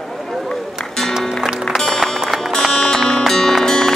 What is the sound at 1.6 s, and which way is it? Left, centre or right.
Music, centre.